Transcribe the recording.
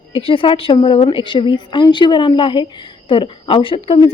160 100वरून 120 80वर आणला आहे. तर औषध कमी.